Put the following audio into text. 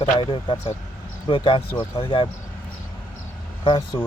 ไตร ด้วยการสวดสาธยายพระสูตร